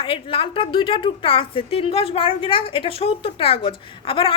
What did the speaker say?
লালটার দুইটা টুকটা আছে, 3 গজ 12 গিরা, এটা 70 টাকা গজ। আবার।